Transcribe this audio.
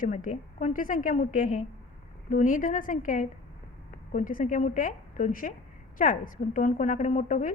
मध्ये कोणती संख्या मोठी आहे? दोन्ही धनसंख्या आहेत. कोणती संख्या मोठी आहे? 240. पण तोंड कोणाकडे मोठं होईल?